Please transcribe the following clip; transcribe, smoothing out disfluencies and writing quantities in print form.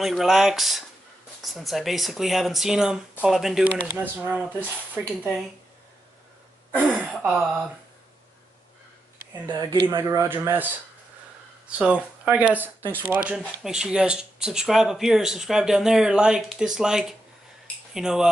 Relax, since I basically haven't seen them. All I've been doing is messing around with this freaking thing. And getting my garage a mess. So, alright guys, thanks for watching. Make sure you guys subscribe up here, subscribe down there, like, dislike. You know,